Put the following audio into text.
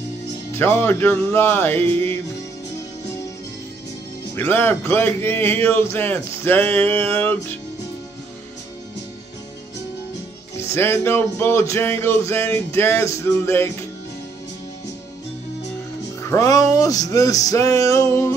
Talked to life. We left collecting heels and stepped. He said no Bojangles and he danced the lick. Across the cell.